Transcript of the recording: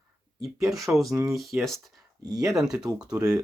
I pierwszą z nich jest jeden tytuł, który